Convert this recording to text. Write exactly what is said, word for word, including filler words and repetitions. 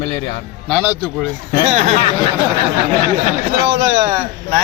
L ಯಾರು? ನಾನಾ ತಿಳ್ಕೊಳ್ಳಿ.